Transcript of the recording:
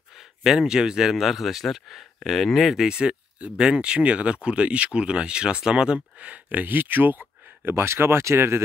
Benim cevizlerimde arkadaşlar neredeyse ben şimdiye kadar kurda, iç kurduna hiç rastlamadım. Hiç yok. Başka bahçelerde de.